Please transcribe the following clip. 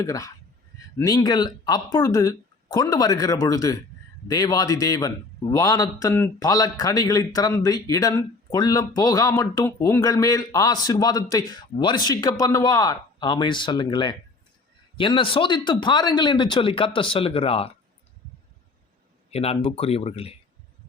சொல்லுகிறார். நீங்கள் அப்பொழுது கொண்டு வருகிற பொழுது தேவாதி தேவன் வானத்தின் பல கனிகளை திறந்து இடம் கொள்ள போகாமட்டும் உங்கள் மேல் ஆசீர்வாதத்தை வருஷிக்க பண்ணுவார். ஆமென் சொல்லுங்களேன். என்னை சோதித்து பாருங்கள் என்று சொல்லி கர்த்தர் சொல்லுகிறார். என் அன்புக்குரியவர்களே.